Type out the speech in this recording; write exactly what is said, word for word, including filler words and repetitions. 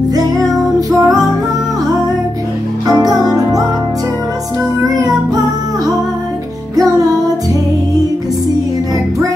Down for a lark, I'm gonna walk to Astoria Park, gonna take a scenic break.